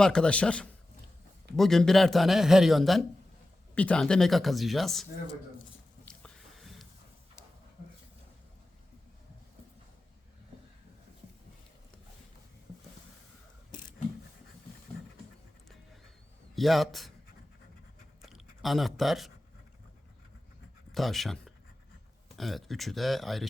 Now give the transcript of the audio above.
Arkadaşlar, bugün birer tane her yönden bir tane de mega kazıyacağız. Merhaba canım. Yat, anahtar, tavşan. Evet, üçü de ayrı.